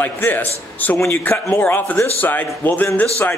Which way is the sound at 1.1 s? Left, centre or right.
Left.